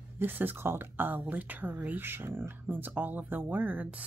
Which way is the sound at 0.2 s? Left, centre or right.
Right.